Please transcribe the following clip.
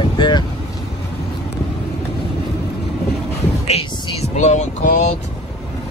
Right there. AC's blowing cold.